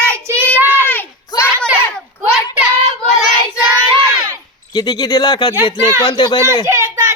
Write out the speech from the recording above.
नाही, खोटं खोटं बोलायचं नाही. किती किती लाखात घेतले? कोणते बैल? एकदा.